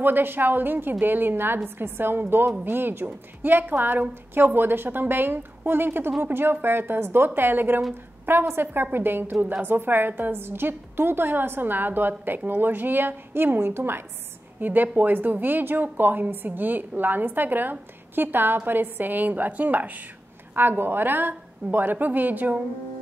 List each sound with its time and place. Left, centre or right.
0.0 s a woman's voice: right
14.6 s a woman's voice: right